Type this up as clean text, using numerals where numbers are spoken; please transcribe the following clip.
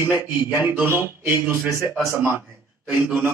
में E, यानी दोनों एक दूसरे से असमान है, तो इन दोनों।